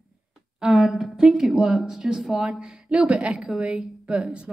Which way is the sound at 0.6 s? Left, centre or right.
Centre.